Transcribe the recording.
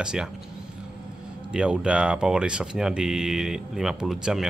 Ya. Dia udah power reserve-nya di 50 jam ya.